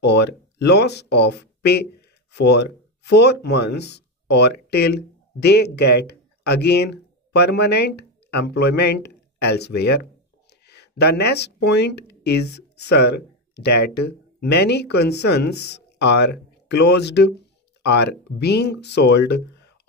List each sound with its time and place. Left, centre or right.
0.0 s speech: left